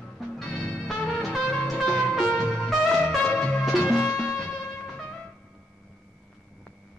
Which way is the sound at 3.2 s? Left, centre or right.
Centre.